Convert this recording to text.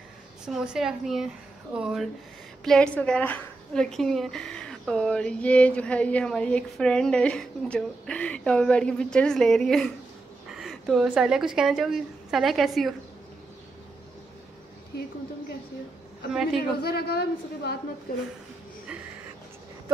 समोसे रख दिए हैं और प्लेट्स वगैरह रखी हुई हैं। और ये जो है ये हमारी एक फ्रेंड है जो यहाँ पे बैठ के पिक्चर्स ले रही है। तो सालिया कुछ कहना चाहोगी? सालिया कैसी हो? ठीक हूँ, तुम कैसी हो? मैं ठीक हूँ। रोज़ा रखा हुआ है, मुझसे बात मत करो।